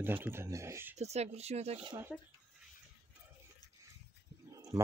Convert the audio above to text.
Da tu tędy wejść. To co, jak wrócimy, to jakiś matek?